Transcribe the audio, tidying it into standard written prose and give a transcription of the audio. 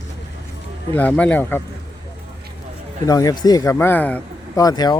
อีหลามาแล้วครับ พี่น้อง FC กับมาต่อแถว